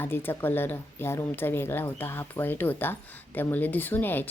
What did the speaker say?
आधीचा कलर या रूमचा वेगळा होता, हाफ व्हाईट होता, त्यामुळे दिसून यायचे.